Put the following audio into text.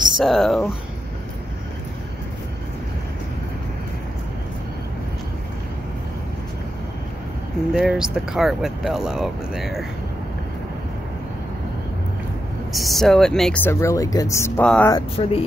So, and there's the cart with Bella over there. So it makes a really good spot for the